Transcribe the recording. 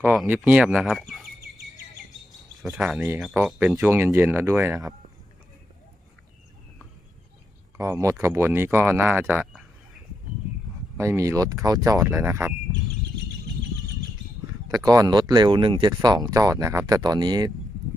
ก็เงียบๆนะครับ สถานีครับเพราะเป็นช่วงเย็นๆแล้วด้วยนะครับ ก็หมดขบวนนี้ก็น่าจะ ไม่มีรถเข้าจอดแล้วนะครับ แต่ก่อนรถเร็ว 172 จอดนะครับ แต่ตอนนี้